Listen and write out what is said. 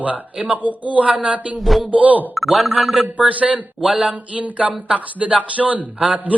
Eh makukuha nating buong buo, 100%, walang income tax deduction. At